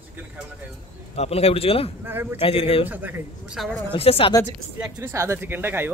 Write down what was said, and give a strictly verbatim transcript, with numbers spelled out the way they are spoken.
Chicken ଖାଇବ ନା ଖାଇବନି? ଆପଣ ଖାଇବୁ ଚିକେନ? କାଇଁ ଚିକେନ ଖାଇବ? ସାଧା ଖାଇବି, ଶ୍ରାବଣ। ସେ ସାଧା, ସେ ଆକ୍ଚୁଆଲି ସାଧା ଚିକେନଟା ଖାଇବ।